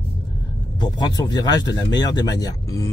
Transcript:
Pour prendre son virage de la meilleure des manières.